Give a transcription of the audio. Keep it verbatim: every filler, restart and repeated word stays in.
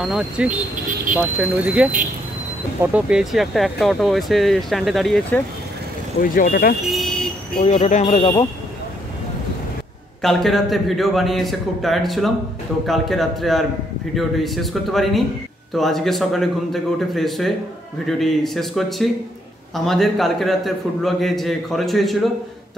রওনা হচ্ছি bus stand ওইদিকে। অটো পেয়েছি একটা, একটা অটো এসে স্ট্যান্ডে দাঁড়িয়েছে, ওই যে অটোটা, ওই অটোটায় আমরা যাব। কালকে রাতে ভিডিও বানিয়ে এসে খুব টায়ার্ড ছিলাম, তো কালকে রাত্রে আর ভিডিওটি শেষ করতে পারিনি। তো আজকে সকালে ঘুম থেকে উঠে ফ্রেশ হয়ে ভিডিওটি শেষ করছি। আমাদের কালকে রাতে ফুড ব্লগে যে খরচ হয়েছিল।